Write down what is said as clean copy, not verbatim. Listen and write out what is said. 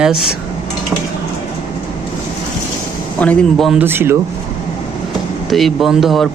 অনেকদিন বন্ধ ছিল, তো এই বন্ধ হওয়ার।